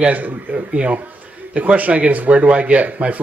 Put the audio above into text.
Guys, you know, the question I get is, where do I get my food?